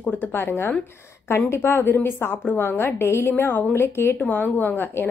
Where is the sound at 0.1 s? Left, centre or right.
Left.